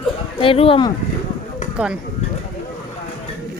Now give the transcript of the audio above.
ไปร่วมก่อน